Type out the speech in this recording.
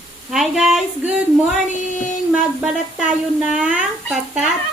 Hi guys! Good morning! Magbalat tayo ng patatas.